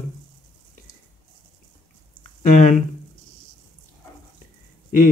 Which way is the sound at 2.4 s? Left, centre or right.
Left.